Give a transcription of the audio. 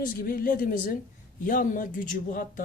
Gibi LED'imizin yanma gücü bu, hatta.